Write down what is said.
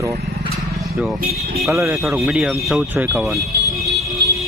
જો કલર એ થોડોક મીડિયમ, 1451.